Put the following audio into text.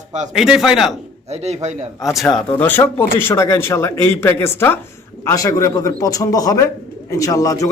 এইটাই ফাইনাল? এইটাই ফাইনাল। আচ্ছা, তো দর্শক 2500 টাকা ইনশাল্লাহ এই প্যাকেজটা আশা করি আপনাদের পছন্দ হবে ইনশাল্লাহ।